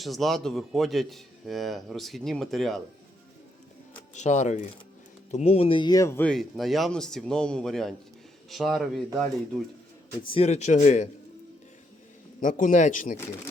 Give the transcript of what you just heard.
З ладу виходять розхідні матеріали. Шарові. Тому вони є в наявності в новому варіанті. Шарові далі йдуть оці рычаги, наконечники.